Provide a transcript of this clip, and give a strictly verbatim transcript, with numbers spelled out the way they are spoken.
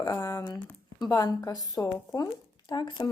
Банка соку. Так,